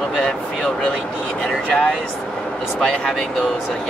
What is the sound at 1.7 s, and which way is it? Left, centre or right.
Speech, centre.